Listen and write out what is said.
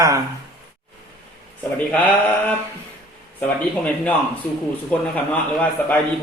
สวัสดีครับ สวัสดีพ่อแม่พี่น้องสู่คู่สู่คนนะครับเนาะหรือว่าสบายดี